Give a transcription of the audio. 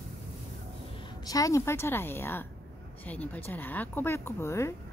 샤이닝 펄차라예요. 샤이닝 펄차라 꼬불꼬불.